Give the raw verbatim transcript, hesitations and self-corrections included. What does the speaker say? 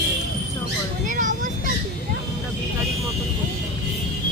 ইচ্ছাও করে না। আমরা ভিখারির মতন বসে আছি।